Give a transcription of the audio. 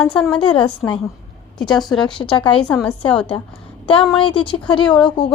माणसांमध्ये रस नाही. तिच्या सुरक्षेच्या काही समस्या होत्या, त्यामुळे तिची खरी ओळख उघड.